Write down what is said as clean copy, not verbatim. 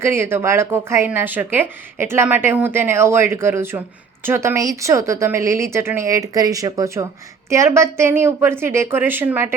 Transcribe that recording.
કરીએ તો બાળકો ખાઈ ના શકે, એટલા માટે હું તેને અવોઇડ કરું છું. જો તમે ઈચ્છો તો તમે લીલી ચટણી એડ કરી શકો છો. ત્યારબાદ તેની ઉપરથી ડેકોરેશન માટે.